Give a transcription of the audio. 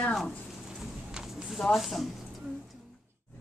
This is awesome.